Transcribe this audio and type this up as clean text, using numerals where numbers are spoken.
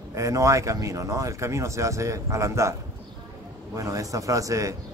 No hay camino, ¿no? El camino se hace al andar. Bueno, esta frase.